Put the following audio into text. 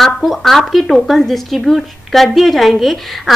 आपको आपके tokens distribute कर दिए जाएंगे।